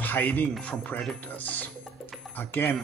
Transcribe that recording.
Hiding from predators. Again,